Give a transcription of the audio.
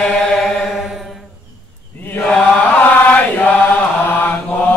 Ya.